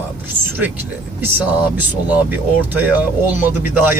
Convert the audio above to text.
Vardır. Sürekli bir sağa, bir sola, bir ortaya, olmadı bir daha.